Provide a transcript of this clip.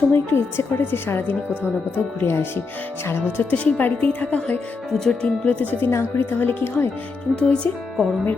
সময় একটু ইচ্ছে করে যে সারাদিনই কোথাও না কোথাও ঘুরে আসি। সারা বছর তো সেই বাড়িতেই থাকা হয়, পুজোর দিনগুলোতে যদি না ঘুরি তাহলে কি হয়? কিন্তু ওই যে গরমের।